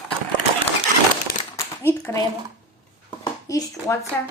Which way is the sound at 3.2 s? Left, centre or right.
Centre.